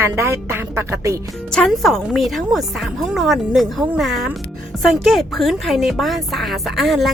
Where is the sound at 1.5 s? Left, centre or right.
Centre.